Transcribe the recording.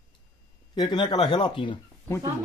Fica que nem aquela gelatina. Muito bom.